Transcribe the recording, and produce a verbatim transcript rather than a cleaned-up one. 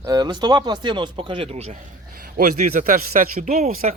Е, Листова пластина, ось покажи, друже. Ось дивіться, теж все чудово, все.